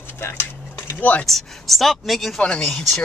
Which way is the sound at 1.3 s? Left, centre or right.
Centre.